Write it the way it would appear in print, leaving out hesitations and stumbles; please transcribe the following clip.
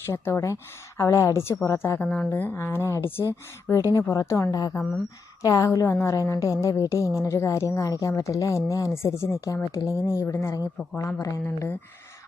ദേഷ്യത്തോടെ അവളെ അടിച്ച് പുറത്താക്കുന്നുണ്ട്. അങ്ങനെ അടിച്ച് വീട്ടിന് പുറത്ത് കൊണ്ടാക്കുമ്പം രാഹുൽ വന്ന് പറയുന്നുണ്ട്, എന്റെ വീട്ടിൽ ഇങ്ങനൊരു കാര്യം കാണിക്കാൻ പറ്റില്ല, എന്നെ അനുസരിച്ച് നിൽക്കാൻ പറ്റില്ലെങ്കിൽ നീ ഇവിടുന്ന് ഇറങ്ങി പൊക്കോളാൻ പറയുന്നുണ്ട്.